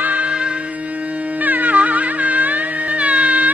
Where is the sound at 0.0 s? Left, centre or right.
Right.